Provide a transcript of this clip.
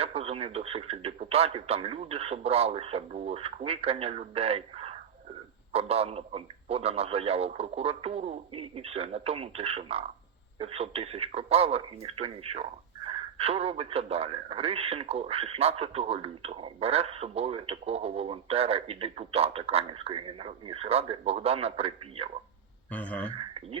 Я позвонив до всіх цих депутатів, там люди собралися, було скликання людей, подана заява в прокуратуру і все, на тому тишина. 500 тисяч пропало і ніхто нічого. Що робиться далі? Грищенко 16 лютого бере з собою такого волонтера і депутата Канівської міськради Богдана Припієва.